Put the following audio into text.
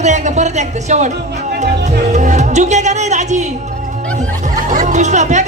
एकदा, परत एकदा शेवट. झुकेगा नाही दाजी. कृष्णा.